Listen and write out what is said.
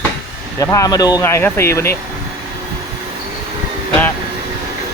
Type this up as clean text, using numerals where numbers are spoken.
เดี๋ยวพามาดูงานคัสซีวันนี้ นะ